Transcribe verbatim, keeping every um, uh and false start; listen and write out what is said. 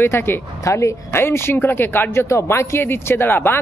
থাকে, তাহলে আইন শৃঙ্খলাকে কার্যত বাঁকিয়ে দিচ্ছে তারা। বাঁ।